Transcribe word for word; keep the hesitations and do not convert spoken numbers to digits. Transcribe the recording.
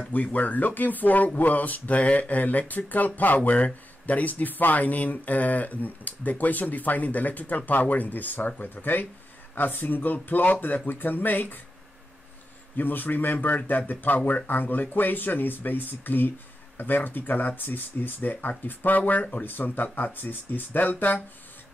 We were looking for was the electrical power that is defining uh, the equation defining the electrical power in this circuit, okay? A single plot that we can make. You must remember that the power angle equation is basically a vertical axis is the active power, horizontal axis is delta.